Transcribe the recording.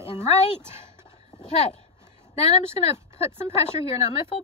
And right. Okay. Then I'm just gonna put some pressure here, not my full